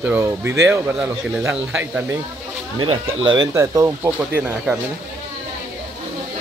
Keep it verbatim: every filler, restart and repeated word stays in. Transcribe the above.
Nuestro video, ¿verdad? Los que le dan like también. Mira, la venta de todo un poco tienen acá, miren.